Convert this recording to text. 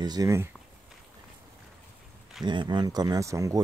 You see mi? Yeah, man, come here some goat.